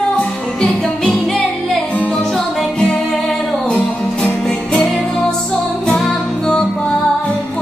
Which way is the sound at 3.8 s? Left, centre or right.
Centre.